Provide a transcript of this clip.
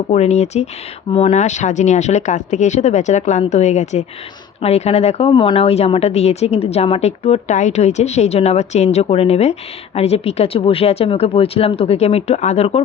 পরে নিয়েছি। মনা সাজেনি, আসলে কাজ থেকে এসে তো বেচারা ক্লান্ত হয়ে গেছে। আর এখানে দেখো মনা ওই জামাটা দিয়েছে, কিন্তু জামাটা একটু টাইট হয়েছে, সেই জন্য আবার চেঞ্জও করে নেবে। আর এই যে পিকাচু বসে আছে, আমি ওকে বলছিলাম তোকে কি আমি একটু আদর করব।